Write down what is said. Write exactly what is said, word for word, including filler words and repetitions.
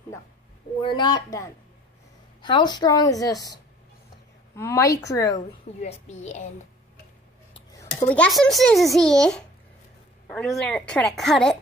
No, we're not done. How strong is this micro U S B end? So we got some scissors here. We're just gonna try to cut it.